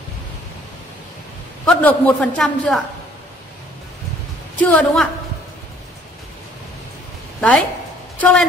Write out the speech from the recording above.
Có được 1% chưa ạ? Chưa đúng không ạ? Đấy, cho nên.